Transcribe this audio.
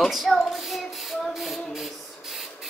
Close it for me.